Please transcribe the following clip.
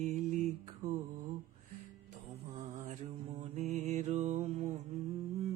লিখো তোমার মনের মন।